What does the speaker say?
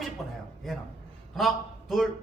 30번 해요. 얘는 하나, 둘,